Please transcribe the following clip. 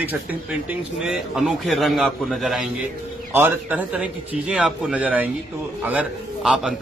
देख सकते हैं पेंटिंग्स में अनोखे रंग आपको नजर आएंगे और तरह तरह की चीजें आपको नजर आएंगी। तो अगर आप।